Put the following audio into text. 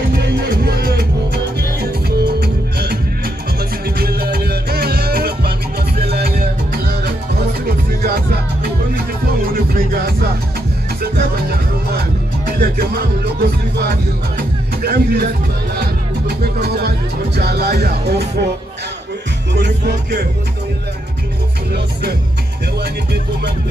Ọmọ tí mi gbé lálẹ́, ó fẹ́ pa mí tán sí lálẹ́. Ọmọ tí mo fi gàṣà, ó ní kí fóònù ní fi gàṣà. Sẹ́tà bàjá ló máa ní, ilẹ̀kẹ̀ márùn-ún ló kó sí fàdí. MDS pé kọ́ bá lè kọjá láyà ó fọ́. Kò ní fọ́kẹ̀ lọ́sẹ̀. Ẹ wá ní pé kó má pè.